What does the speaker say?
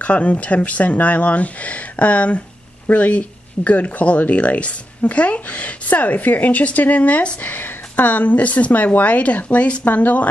cotton, 10% nylon. Really good quality lace. Okay, so if you're interested in this, this is my wide lace bundle.